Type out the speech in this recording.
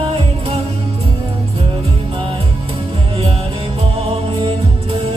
ทำเพื่อเธอได้ไหม แค่อย่าได้มองเห็นเธอ